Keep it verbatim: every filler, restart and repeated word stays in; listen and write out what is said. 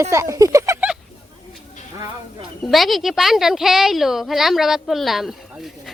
ব্যাগে কি পান টান খেয়ে আইলো, খালি আমরা বাদ পড়লাম।